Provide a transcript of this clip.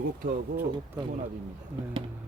조곡토하고 조곡토하고. 혼합입니다. 네.